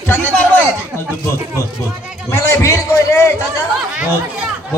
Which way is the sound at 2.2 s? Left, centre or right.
Left.